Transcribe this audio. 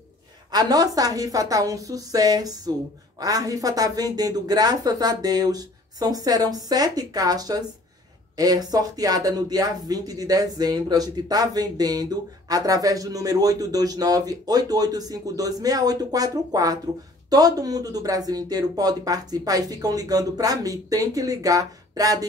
A nossa rifa tá um sucesso. A rifa tá vendendo, graças a Deus. Serão 7 caixas sorteada no dia 20 de dezembro. A gente tá vendendo através do número 829-8852-6844. Todo mundo do Brasil inteiro pode participar e ficam ligando para mim. Tem que ligar para